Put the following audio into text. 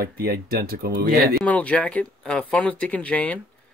Like the identical movie. Yeah. Metal Jacket, Fun with Dick and Jane.